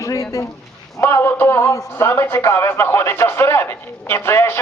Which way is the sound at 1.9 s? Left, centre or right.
Left.